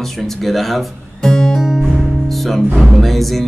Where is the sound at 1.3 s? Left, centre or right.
Centre.